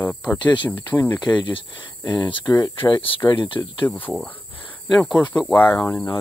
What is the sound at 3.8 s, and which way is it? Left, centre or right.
Speech, left.